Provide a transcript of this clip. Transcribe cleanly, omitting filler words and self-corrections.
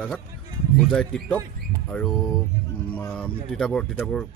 Golaghat, Hojai Tip Top আৰু তিতাবৰ।